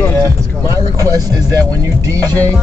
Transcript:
My request is that when you DJ,